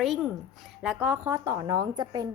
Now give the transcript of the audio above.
ริงแล้วก็ข้อต่อน้องจะเป็น